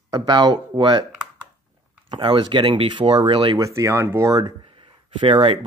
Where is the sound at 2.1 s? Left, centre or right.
Right.